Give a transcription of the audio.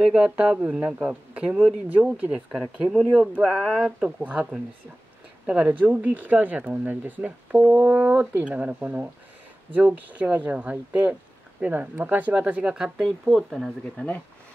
れが多分なんか煙、蒸気ですから、煙をバーッとこう吐くんですよ。だから蒸気機関車と同じですね。ポーって言いながらこの蒸気機関車を吐いて、で、昔私が勝手にポーと名付けたね。